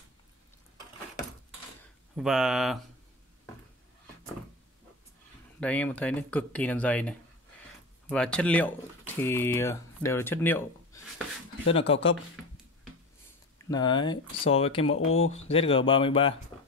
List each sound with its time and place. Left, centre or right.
2.1 s speech: centre
5.6 s speech: centre
11.7 s speech: centre
13.7 s speech: centre
15.0 s speech: left
15.4 s speech: centre